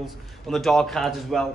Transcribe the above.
On the dog cards as well.